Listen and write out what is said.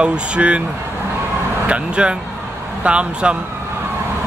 就算緊張、擔心。